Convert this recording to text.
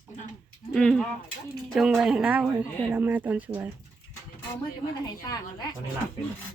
อืม จงไว้ให้เล่าเพื่อเรามาตอนสวย เอาเมื่อจะไม่ได้ให้สร้างแล้ว ตอนนี้หลับเป็น